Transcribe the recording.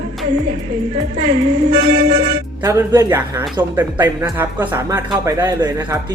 แตนอยากเป็นป้าแตน ถ้าเพื่อนๆอยากหาชมเต็มๆนะครับ ก็สามารถเข้าไปได้เลยนะครับที่